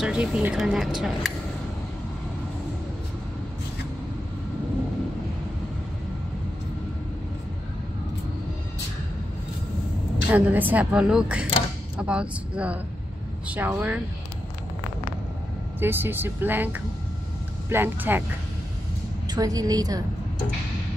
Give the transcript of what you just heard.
30-pin connector. And let's have a look about the shower. This is a Blantech 20 liter.